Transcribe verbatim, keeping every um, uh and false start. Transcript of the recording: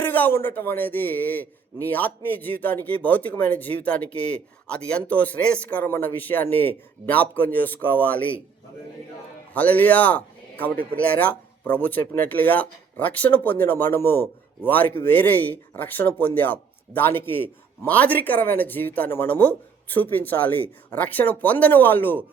వేరుగా ఉండటం అనేది నీ ఆత్మీయ జీవితానికి, భౌతికమైన జీవితానికి అది ఎంతో శ్రేయస్కరమైన విషయాన్ని జ్ఞాపకం చేసుకోవాలి. హల్లెలూయా. కాబట్టి పిల్లారా, ప్రభు చెప్పినట్లుగా రక్షణ పొందిన మనము వారికి వేరే రక్షణ పొందాం. దానికి మాదిరికరమైన జీవితాన్ని మనము చూపించాలి. రక్షణ పొందని వాళ్ళు.